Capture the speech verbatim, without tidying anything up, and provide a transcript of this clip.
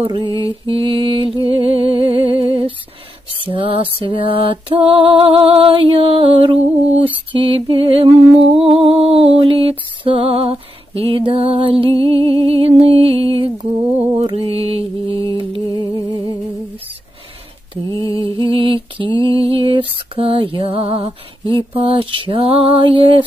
И лес. Вся святая Русь тебе молится, и долины, и горы, и лес. Ты Киевская и Почаевская.